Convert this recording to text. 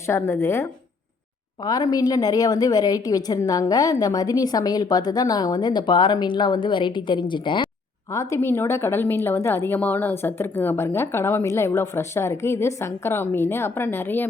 இருந்தது. பாறை மீனில் நிறைய வந்து வெரைட்டி வச்சுருந்தாங்க. இந்த மதினி சமையல் பார்த்து தான் நான் வந்து இந்த பாறை மீன்லாம் வந்து வெரைட்டி தெரிஞ்சிட்டேன். ஆற்று மீனோட கடல் மீனில் வந்து அதிகமான சத்து இருக்குங்க பாருங்கள். கனவா மீன்லாம் எவ்வளோ ஃப்ரெஷ்ஷாக இருக்குது. இது சங்கரா மீன். அப்புறம் நிறைய.